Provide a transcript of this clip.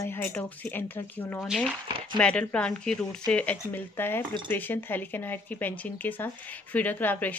Hydroxy anthraquinone है, medal plant की root से मिलता है। Preparation phthalic anhydride की बेंजीन के साथ फ्रीडल क्राफ्ट।